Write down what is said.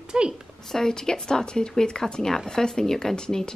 tape. So to get started with cutting out, the first thing you're going to need to